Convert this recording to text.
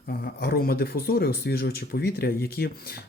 Аромадифузори, освіжувачі повітря, які